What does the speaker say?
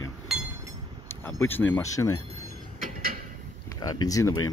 Обычные машины, бензиновые.